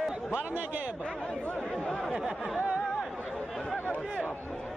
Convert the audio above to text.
Bora, Negueba!